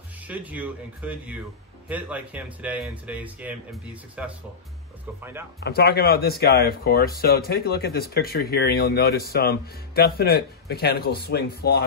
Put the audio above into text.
Should you and could you hit like him today in today's game and be successful? Let's go find out. I'm talking about this guy, of course. So take a look at this picture here and you'll notice some definite mechanical swing flaws.